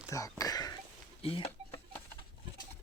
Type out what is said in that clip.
Так, і.